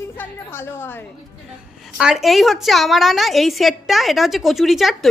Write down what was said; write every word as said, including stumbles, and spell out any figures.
ভালো হয়। আর এই হচ্ছে আমার আনা এই সেটটা, এটা হচ্ছে কচুরি চাট।